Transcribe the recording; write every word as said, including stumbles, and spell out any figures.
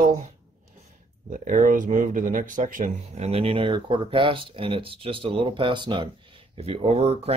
The arrows move to the next section, and then you know you're a quarter past, and it's just a little past snug. If you over crank